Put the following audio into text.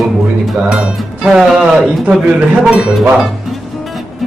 모르니까 차 인터뷰를 해본 결과.